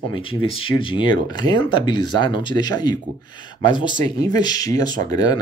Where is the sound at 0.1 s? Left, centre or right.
Left.